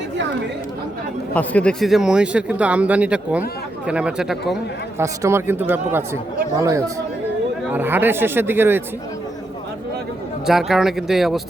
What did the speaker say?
আজকে দেখছি যে মহিষের কিন্তু আমদানিটা কম, কেনাবেচাটা কম, কাস্টমার কিন্তু ব্যাপক আছে, ভালোই আছে। আর হাটের শেষের দিকে রয়েছি, যার কারণে কিন্তু এই অবস্থা।